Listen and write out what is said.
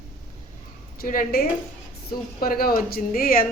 చూడండి, సూపర్గా వచ్చింది.